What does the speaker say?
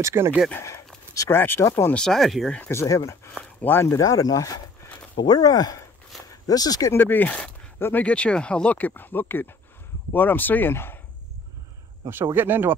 It's going to get scratched up on the side here because they haven't widened it out enough. But we're, this is getting to be, let me get you a look at what I'm seeing. So we're getting into a